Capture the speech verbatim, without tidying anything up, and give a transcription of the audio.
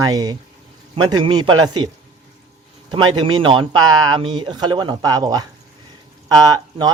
มันถึงมีปรสิต ทำไมถึงมีหนอนปลา มีเขาเรียกว่าหนอนปลาบอกว่าวะ อ่าหนอน